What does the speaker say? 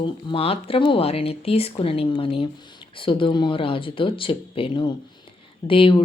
మాత్రము వారిని తీసుకుననిమ్మని సొదొమ రాజుతో చెప్పెను. దేవుడు.